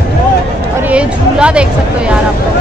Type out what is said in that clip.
और ये झूला देख सकते हो यार आप लोग।